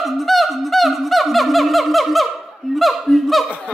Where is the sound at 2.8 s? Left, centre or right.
Centre.